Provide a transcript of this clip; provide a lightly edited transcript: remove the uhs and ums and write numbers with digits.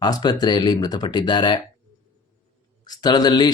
ಆಸ್ಪತ್ರೆಯಲ್ಲಿ ಮೃತಪಟ್ಟಿದ್ದಾರೆ. ಸ್ಥಳದಲ್ಲಿ.